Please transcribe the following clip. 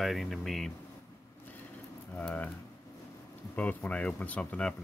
Exciting to me, both when I open something up and